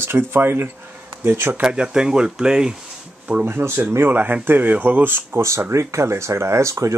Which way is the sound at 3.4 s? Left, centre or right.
Right.